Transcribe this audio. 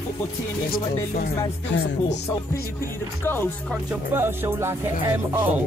Football team, even when they lose, man still support. So PP the ghost, controversial like an MO.